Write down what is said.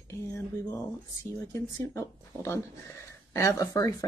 And we will see you again soon. Oh, hold on. I have a furry friend.